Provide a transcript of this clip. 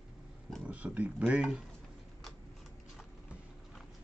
Saddiq Bey.